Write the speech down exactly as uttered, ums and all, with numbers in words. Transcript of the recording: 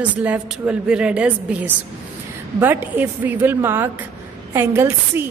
Is left will be read as base. But if we will mark angle C.